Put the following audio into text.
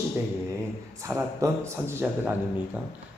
시대에 살았던 선지자들 아닙니까?